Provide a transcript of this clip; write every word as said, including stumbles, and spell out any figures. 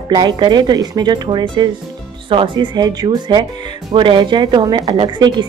Apply करें तो इसमें जो थोड़े से सॉसेस है, जूस है, वो रह जाए तो हमें अलग से किसी।